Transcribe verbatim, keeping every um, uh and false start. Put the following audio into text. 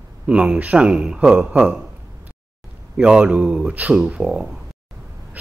猛胜赫赫，犹如赤火。